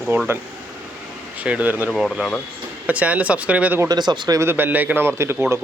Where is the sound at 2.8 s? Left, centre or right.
Centre.